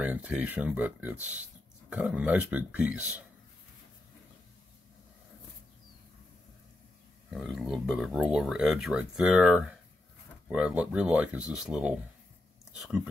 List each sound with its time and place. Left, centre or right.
0.0 s speech: centre
7.2 s speech: centre